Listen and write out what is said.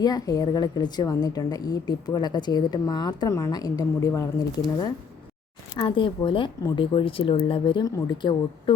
ഹെയറുകൾ കിളിച്ച് വന്നിട്ടുണ്ട്. ഈ ടിപ്പുകളൊക്കെ ചെയ്തിട്ട് മാത്രമാണ് എൻ്റെ മുടി വളർന്നിരിക്കുന്നത്. അതേപോലെ മുടി കൊഴിച്ചിലുള്ളവരും മുടിക്ക് ഒട്ടും.